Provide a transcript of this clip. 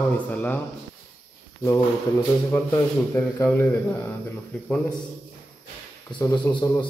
Instalado. Lo que nos hace falta es meter el cable de los flipones, que solo es un solo.